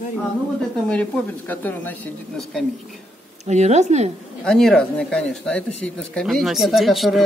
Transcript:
А, ну вот это Мэри Поппинс, которая у нас сидит на скамейке. Они разные? Они разные, конечно. Это сидит на скамейке, а та, которая